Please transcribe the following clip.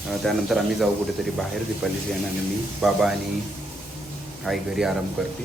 त्यानंतर आम्ही जाऊ कुठेतरी बाहेर, दीपाली, सियाना आणि मी. बाबा आणि आई घरी आराम करते.